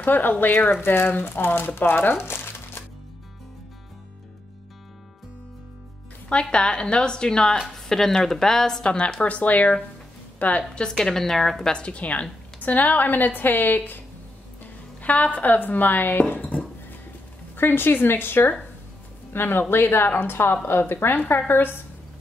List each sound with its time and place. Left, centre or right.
0.0 s a woman's voice: left
2.2 s crumpling: left
6.5 s a woman's voice: centre
8.8 s speech: centre
10.7 s a woman's voice: centre
11.7 s a woman's voice: left
17.6 s a woman's voice: left